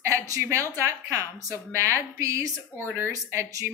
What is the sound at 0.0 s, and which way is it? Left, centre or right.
A woman's voice, right.